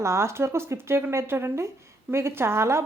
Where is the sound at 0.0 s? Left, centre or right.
Right.